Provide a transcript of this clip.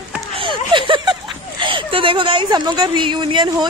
तो देखो गाइस, हम लोग का रीयूनियन हो।